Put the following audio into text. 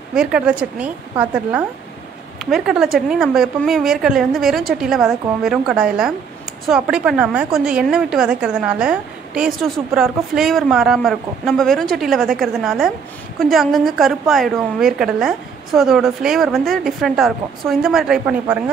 வேர்க்கடலை சட்னி பார்த்துடலாம். வேர்க்கடலை சட்னி நம்ம எப்போவுமே வேர்க்கடலை வந்து வெறும் சட்டியில் வதக்குவோம், வெறும் கடாயில். ஸோ அப்படி பண்ணாமல் கொஞ்சம் எண்ணெய் விட்டு வதக்கிறதுனால டேஸ்ட்டும் சூப்பராக இருக்கும், ஃப்ளேவர் மாறாமல் இருக்கும். நம்ம வெறும் சட்டியில் வதக்கிறதுனால கொஞ்சம் அங்கங்கே கருப்பாகிடும் வேர்க்கடலை. ஸோ அதோடய ஃப்ளேவர் வந்து டிஃப்ரெண்ட்டாக இருக்கும். ஸோ இந்த மாதிரி ட்ரை பண்ணி பாருங்கள்.